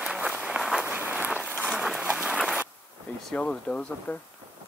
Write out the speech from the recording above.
Hey, you see all those does up there?